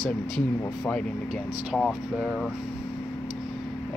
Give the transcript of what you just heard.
17 were fighting against Hoth there.